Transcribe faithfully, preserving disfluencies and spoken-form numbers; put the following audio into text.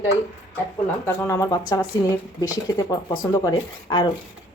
এটাই অ্যাড করলাম, কারণ আমার বাচ্চারা চিনি বেশি খেতে পছন্দ করে। আর।